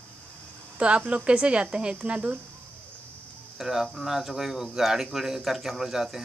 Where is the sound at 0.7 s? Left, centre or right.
Right.